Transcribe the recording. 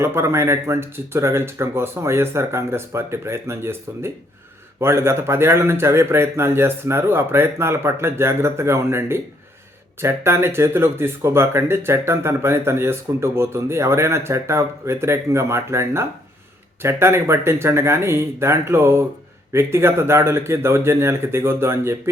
కులపరమైనటువంటి చిచ్చు రగిల్చడం కోసం వైఎస్ఆర్ కాంగ్రెస్ పార్టీ ప్రయత్నం చేస్తుంది. వాళ్ళు గత 10 ఏళ్ల నుంచి అవే ప్రయత్నాలు చేస్తున్నారు. ఆ ప్రయత్నాల పట్ల జాగ్రత్తగా ఉండండి. చట్టాన్ని చేతిలోకి తీసుకోబాకండి. చట్టం తన పని తను చేసుకుంటూ పోతుంది. ఎవరైనా చట్ట వ్యతిరేకంగా మాట్లాడినా చట్టానికి పట్టించండి, కానీ దాంట్లో వ్యక్తిగత దాడులకి దౌర్జన్యాలకి దిగొద్దు అని చెప్పి.